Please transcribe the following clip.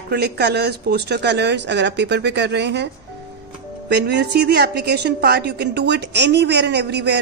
Acrylic colors, poster colors, अगर आप paper पे कर रहे हैं। When we will see the application part, you can do it anywhere and everywhere.